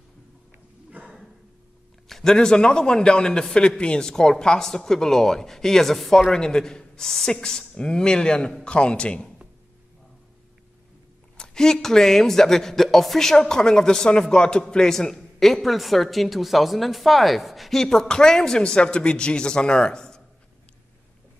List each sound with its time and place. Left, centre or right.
1.0 s a sound: right
2.0 s a woman's voice: centre
11.3 s a woman's voice: centre